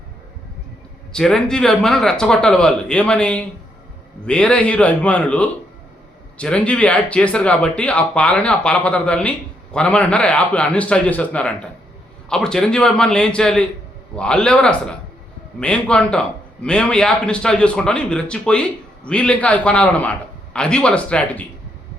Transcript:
చిరంజీవి అభిమానులు రెచ్చగొట్టాలి వాళ్ళు. ఏమని? వేరే హీరో అభిమానులు చిరంజీవి యాడ్ చేశారు కాబట్టి ఆ పాలని, ఆ పాల పదార్థాలని కొనమని అంటున్నారు, ఆ యాప్ అన్ఇన్స్టాల్ చేసేస్తున్నారంట. అప్పుడు చిరంజీవి అభిమానులు ఏం చేయాలి? వాళ్ళెవరు అసలు? మేము కొంటాం, మేము యాప్ ఇన్స్టాల్ చేసుకుంటామని రెచ్చిపోయి వీళ్ళు ఇంకా అది కొనాలన్నమాట. అది వాళ్ళ స్ట్రాటజీ.